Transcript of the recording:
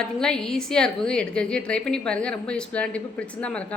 பார்த்தீங்களா, ஈஸியாக இருக்குங்க எடுக்கிறதுக்கு. ட்ரை பண்ணி பாருங்கள். ரொம்ப யூஸ்ஃபுல்லான டிப்பு. பிடிச்சிருந்தா மறக்காம.